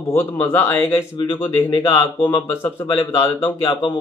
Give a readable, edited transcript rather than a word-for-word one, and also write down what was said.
बहुत मजा आएगा इस वीडियो को देखने का। आपको मैं सबसे पहले बता देता हूँ कि आपका।